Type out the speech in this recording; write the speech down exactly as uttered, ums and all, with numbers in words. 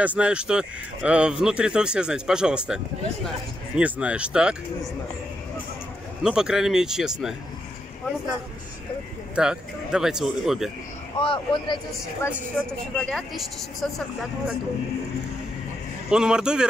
Я знаю, что э, внутри-то вы все знаете. Пожалуйста. Не знаю. Не знаешь. Так? Не знаю. Ну, по крайней мере, честно. Он управ... Так, давайте обе. Он родился двадцать четвёртого февраля тысяча семьсот сорок пятого году. Он в Мордовии.